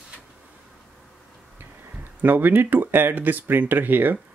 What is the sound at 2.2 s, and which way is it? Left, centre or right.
Speech, right.